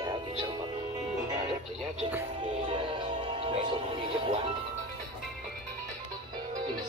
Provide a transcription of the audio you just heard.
Những sản phẩm rất là giá trị về nghệ thuật viên vật hóa.